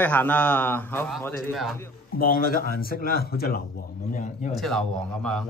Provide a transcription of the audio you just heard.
行啦，好，我哋呢望落個顏色啦，好似硫磺咁樣，因為似硫磺咁樣。